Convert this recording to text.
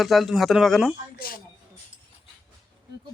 তাহলে তুমি হাতে নেবা কেন? আমি দেবো না। তুমি খুব।